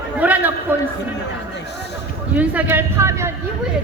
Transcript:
몰아넣고 있습니다. 윤석열 파면 이후에.